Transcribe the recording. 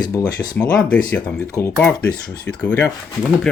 Десь була ще смола, десь я там відколупав, десь щось відковиряв, і воно прям.